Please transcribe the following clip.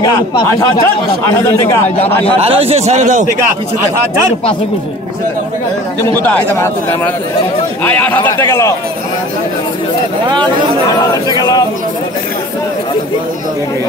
8000, 8000 টাকা। আর হয়েছে, ছেড়ে দাও। টাকা 8000। কোথায়? আয় 8000 টাকা গেল, 8000 টাকা গেল।